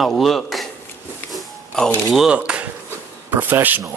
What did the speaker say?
I'll look professional.